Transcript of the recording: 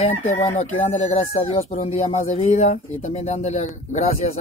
Gente, bueno, aquí dándole gracias a Dios por un día más de vida y también dándole gracias.